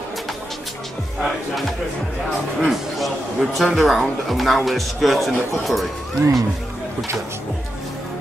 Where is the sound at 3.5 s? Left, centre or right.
Centre.